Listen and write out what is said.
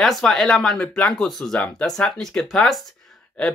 Erst war Ellermann mit Blanco zusammen. Das hat nicht gepasst.